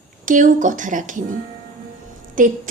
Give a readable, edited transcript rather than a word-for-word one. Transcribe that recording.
কেউ কথা রাখেনি।